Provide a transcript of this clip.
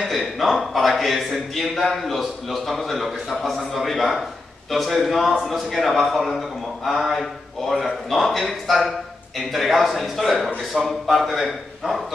¿No? Para que se entiendan los tonos de lo que está pasando arriba. Entonces no se queden abajo hablando como, ay, hola. No, tienen que estar entregados en la historia porque son parte de, ¿no?